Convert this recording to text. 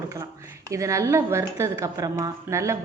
கொடுக்கலாம். இது நல்லா வறுத்ததுக்கப்புறமா நல்லா.